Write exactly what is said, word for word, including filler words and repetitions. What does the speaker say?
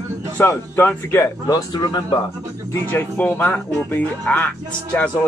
So don't forget, lots to remember. D J Format will be at Jazzology.